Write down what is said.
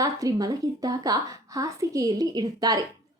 ರಾತ್ರಿ ಮಲಗಿದ್ದಾಗ ಹಾಸಿಗೆಯಲ್ಲಿ ಇಡುತ್ತಾರೆ.